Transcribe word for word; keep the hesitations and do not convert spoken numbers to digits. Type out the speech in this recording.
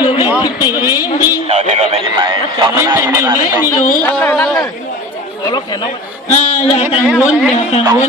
ลูกอย่าคิดไปเองดิ ไม่แต่มีเลยไม่รู้ อ่าอย่ากังวลอย่ากังวล。